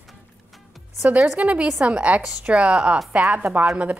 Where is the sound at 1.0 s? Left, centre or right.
Right.